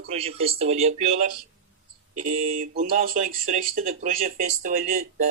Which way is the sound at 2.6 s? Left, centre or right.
Right.